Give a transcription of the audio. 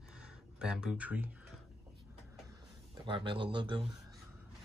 Bamboo tree. The Varmilo logo.